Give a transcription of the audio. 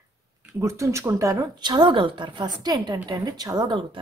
గుర్తుంచుకుంటారు, చదవగలుగుతారు. ఫస్ట్ ఏంటంటే అండి, చదవగలుగుతారు.